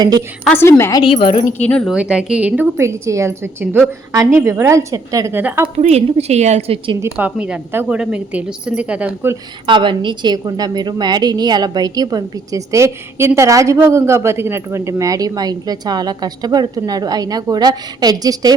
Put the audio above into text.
అండి. అసలు మ్యాడీ వరుణ్కిను లోహితకి ఎందుకు పెళ్లి చేయాల్సి వచ్చిందో అన్ని వివరాలు చెప్తాడు కదా, అప్పుడు ఎందుకు చేయాల్సి వచ్చింది పాపం ఇదంతా కూడా మీకు తెలుస్తుంది కదా అంకుల్. అవన్నీ చేయకుండా మీరు మ్యాడీని అలా బయటికి పంపించేస్తే ఇంత రాజభోగంగా బతికినటువంటి మ్యాడీ మా ఇంట్లో చాలా కష్టపడుతున్నాడు, అయినా కూడా అడ్జస్ట్ అయ్యి.